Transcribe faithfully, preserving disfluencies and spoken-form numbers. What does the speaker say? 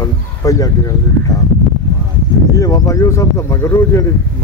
پہیا گیڑ دتا۔ ایہہ بابا یوسف تاں مگروں جیہڑی۔